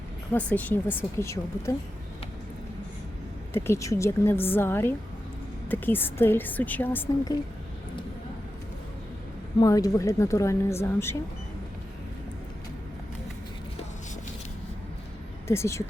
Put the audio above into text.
Класичні високі чоботи. Такий чуть як не в зарі, такий стиль сучасненький. Мають вигляд натуральної замші. 1000.